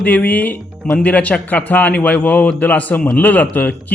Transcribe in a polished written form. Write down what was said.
देवी मंदिराच्या कथा आणि वैभवाबद्दल असं म्हणलं जातं की.